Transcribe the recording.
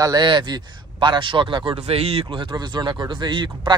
Leve, para-choque na cor do veículo, retrovisor na cor do veículo. Pra